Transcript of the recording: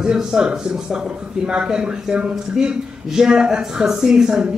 السابق سي مصطفى الخفي مع كامل الاحترام والتقدير جاءت خصيصا.